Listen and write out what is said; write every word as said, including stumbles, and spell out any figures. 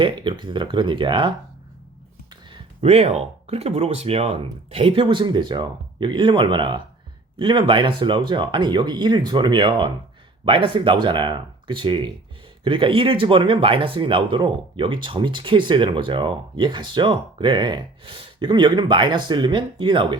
이렇게 되더라. 그런 얘기야. 왜요? 그렇게 물어보시면 대입해 보시면 되죠. 여기 일 넣으면 얼마 나와? 일 넣으면 마이너스 일 나오죠? 아니, 여기 일을 집어넣으면 마이너스 일 나오잖아. 그치? 그러니까 일을 집어넣으면 마이너스 일이 나오도록 여기 점이 찍혀 있어야 되는 거죠. 이해 가시죠? 그래. 그럼 여기는 마이너스 일 넣으면 일이 나오겠죠.